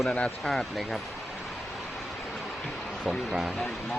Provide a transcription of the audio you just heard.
นานาชาตินะครับ สงขลา